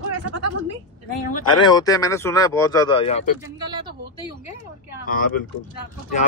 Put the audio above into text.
ऐसा पता मम्मी? नहीं, अरे होते हैं, मैंने सुना है बहुत ज्यादा यहाँ पे। जंगल है तो होते ही होंगे और क्या। हाँ बिल्कुल। यहाँ।